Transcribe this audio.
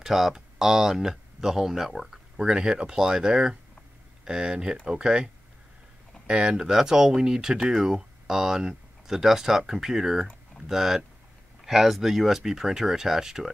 Laptop on the home network. We're going to hit apply there and hit OK. And that's all we need to do on the desktop computer that has the USB printer attached to it.